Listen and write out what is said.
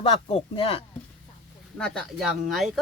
ว่ากกเนี่ย น่าจะยังไงก็